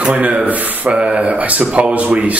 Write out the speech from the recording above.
Kind of, I suppose we